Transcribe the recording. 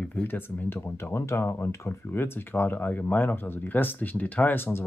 Build jetzt im Hintergrund darunter und konfiguriert sich gerade allgemein noch, also die restlichen Details und so.